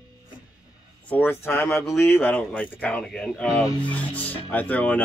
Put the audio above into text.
Fourth time, I believe. I don't like to count again. I throw in